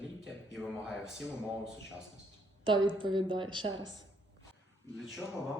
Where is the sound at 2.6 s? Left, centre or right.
Centre.